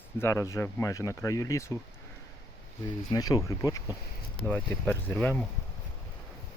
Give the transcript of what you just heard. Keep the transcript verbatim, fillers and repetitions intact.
Зараз вже майже на краю лісу. Е, Знайшов грибочка. Давайте перш зірвемо.